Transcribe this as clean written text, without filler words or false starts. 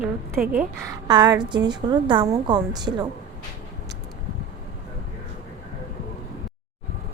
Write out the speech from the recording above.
থেকে, আর জিনিসগুলোর দামও কম ছিল।